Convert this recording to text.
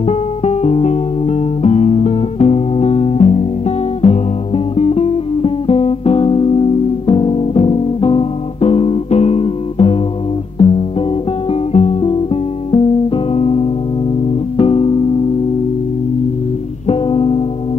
(no speech)